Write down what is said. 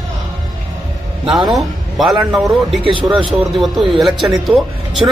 ನಾನು ಬಾಲಣ್ಣವರು, DK Suresh ಅವ್ರದ್ದು ಇವತ್ತು ಎಲೆಕ್ಷನ್ ಇತ್ತು.